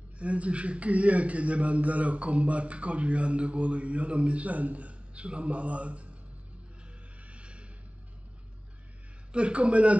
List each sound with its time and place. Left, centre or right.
0.2 s a man's voice: right
7.2 s music: right
9.3 s a man's voice: right